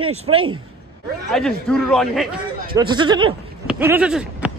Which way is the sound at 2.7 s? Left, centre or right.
Centre.